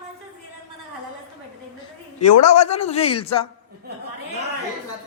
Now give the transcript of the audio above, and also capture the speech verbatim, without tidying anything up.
माणसंच गेला, मला घालायलाच तर भेटत एकदा तरी. एवढा वजन आहे तुझ्या हिलचा.